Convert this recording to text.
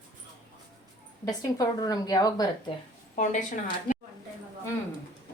Dusting powder ನಮ್ಗೆ ಯಾವಾಗ ಬರುತ್ತೆ? ಫೌಂಡೇಶನ್ ಆದ್ಮೇಲೆ. ಹ್ಞೂ.